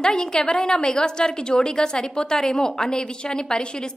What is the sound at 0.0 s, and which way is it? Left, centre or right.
A woman's voice, left.